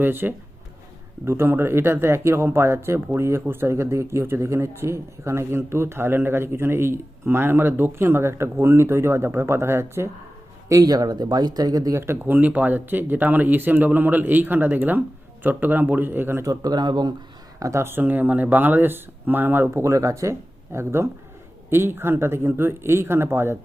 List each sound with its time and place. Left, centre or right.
0.0 s speech: right
10.7 s speech: right
11.9 s speech: right
16.4 s speech: right
17.6 s speech: right
19.8 s speech: right